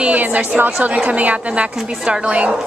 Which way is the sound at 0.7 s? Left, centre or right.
Right.